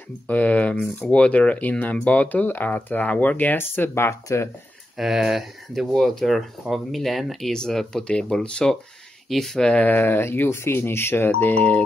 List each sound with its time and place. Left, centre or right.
0.3 s speech: left
4.3 s speech: left
4.9 s speech: centre
9.7 s speech: left
9.9 s speech: left
11.5 s speech: left